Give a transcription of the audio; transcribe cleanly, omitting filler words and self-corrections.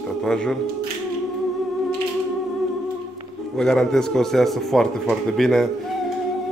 Tatuajul. Vă garantez că o să iasă foarte, foarte bine.